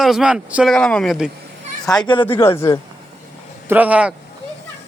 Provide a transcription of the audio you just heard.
ওসমান, চলে গেলাম আমি এদিক, সাইকেল এদিক রয়েছে, তোরা থাক।